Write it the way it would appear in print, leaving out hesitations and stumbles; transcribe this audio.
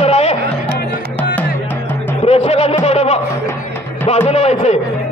आहे. प्रेक्षकांनी थोडं बाजूला व्हायचंय.